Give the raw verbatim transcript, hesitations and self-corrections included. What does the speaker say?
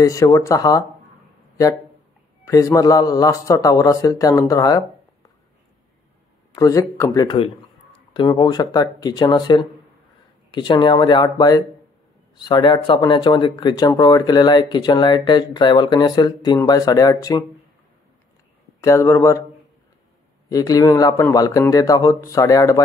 शेवटचा हा या फेजमधला लास्टचा टावर असेल, त्यानंतर हा प्रोजेक्ट कंप्लीट होईल. तुम्ही पाहू शकता, किचन असेल. किचन यामध्ये आठ बाय साडेआठचा आपण याच्यामध्ये किचन प्रोव्हाइड केलेला आहे. किचनला attach dry balcony असेल तीन बाय साडेआठची. त्याचबरोबर एक लिव्हिंगला आपण बाल्कनी देत आहोत साडेआठ बाय.